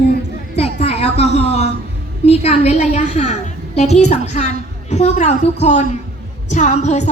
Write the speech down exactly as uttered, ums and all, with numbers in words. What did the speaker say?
แจกจ่ายแอลกอฮอล์มีการเว้นระยะห่าง และที่สำคัญพวกเราทุกคน ชาวอำเภอ